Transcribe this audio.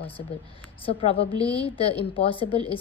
Possible. So probably the impossible is.